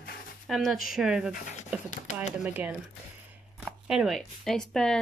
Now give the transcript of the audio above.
I'm not sure if I buy them again. Anyway, I spent